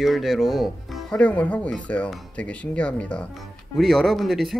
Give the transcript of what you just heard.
비율대로 활용을 하고 있어요. 되게 신기합니다. 우리 여러분들이